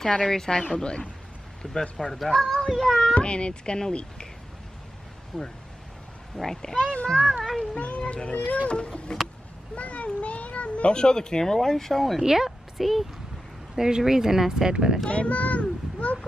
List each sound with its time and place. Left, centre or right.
0.1 s speech: centre
1.6 s speech: centre
3.2 s speech: left
5.3 s speech: centre
7.2 s speech: centre
7.7 s a sound: left
8.6 s cat: left
9.8 s speech: left; by 12.2 s centre
12.2 s a woman's voice: centre
13.7 s speech: centre
15.0 s a sound: left